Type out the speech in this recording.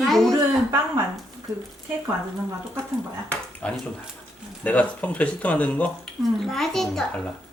이 롤은 그 케이크 만드는 거랑 똑같은 거야? 아니, 좀 달라. 내가 평소에 시트 만드는 거? 맛있어. 달라.